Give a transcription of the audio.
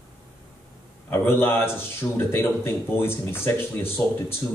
I realize it's true that they don't think boys can be sexually assaulted too.